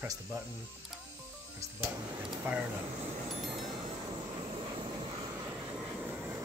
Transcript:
Press the button, and fire it up.